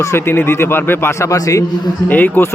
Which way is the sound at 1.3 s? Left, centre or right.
Left.